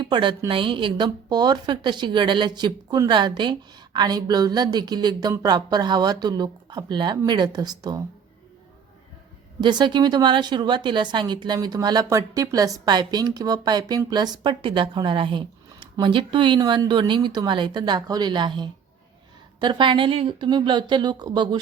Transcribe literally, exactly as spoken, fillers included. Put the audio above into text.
पडत नाही, एकदम परफेक्ट अशी गळ्याला चिपकून राहते आणि ब्लाऊजला देखील एकदम प्रॉपर हवा तो लुक आपल्याला मिळत असतो. जसं की मी तुम्हाला सुरुवातीला सांगितलं, मी तुम्हाला पट्टी प्लस पायपिंग किंवा पायपिंग प्लस पट्टी दाखवणार आहे, म्हणजे to in one दोन्ही मी तुम्हाला इथं दाखवलेलं आहे. तर फायनली तुम्ही ब्लाऊजचा लुक बघू.